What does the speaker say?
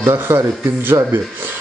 Дахари Пенджаби.